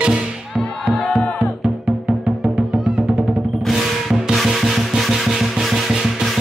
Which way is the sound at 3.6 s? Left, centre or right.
Centre.